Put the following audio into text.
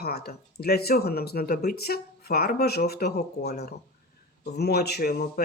Для цього нам знадобиться фарба жовтого кольору. Вмочуємо.